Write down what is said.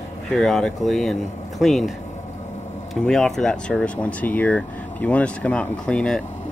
periodically and cleaned. And we offer that service once a year. If you want us to come out and clean it,